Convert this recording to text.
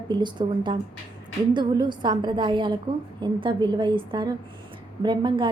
పిలుస్తూ ఉంటాం. హిందువులు సాంప్రదాయాలకు ఎంత విలువ ఇస్తారో బ్రహ్మంగారి.